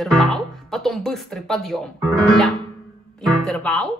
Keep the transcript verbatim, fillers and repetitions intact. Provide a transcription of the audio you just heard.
Интервал, потом быстрый подъем, ля, интервал.